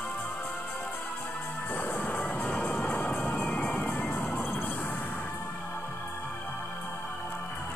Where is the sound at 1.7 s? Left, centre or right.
Left.